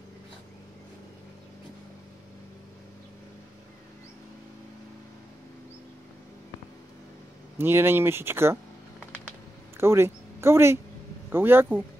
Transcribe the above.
Nikde není myšička. Koudy, koudy, kouďáku.